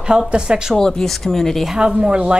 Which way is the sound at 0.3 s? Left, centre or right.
Centre.